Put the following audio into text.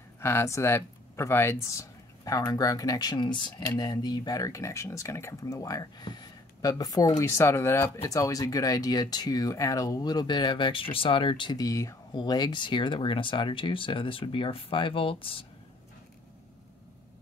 So that provides power and ground connections, and then the battery connection is going to come from the wire. But before we solder that up, it's always a good idea to add a little bit of extra solder to the legs here that we're going to solder to. So this would be our 5 volts.